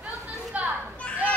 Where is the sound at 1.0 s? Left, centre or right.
Centre.